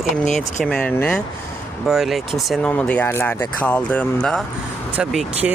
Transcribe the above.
Emniyet kemerini böyle kimsenin olmadığı yerlerde kaldığımda tabii ki.